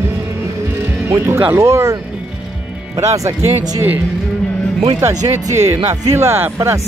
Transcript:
Muito calor, brasa quente, muita gente na fila para